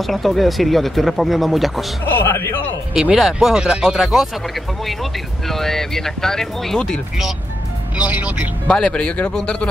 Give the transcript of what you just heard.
Se las tengo que decir yo, te estoy respondiendo a muchas cosas. ¡Oh, adiós! Y mira, después otra cosa, porque fue muy inútil. Lo de bienestar es muy inútil. No, no es inútil. Vale, pero yo quiero preguntarte una